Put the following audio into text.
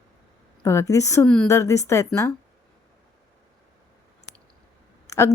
बघा किती सुंदर दिसत आहेत ना.